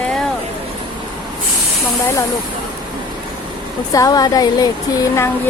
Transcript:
แล้ว มองได้เหรอลูก ลูกสาวว่าได้เลขที่นาง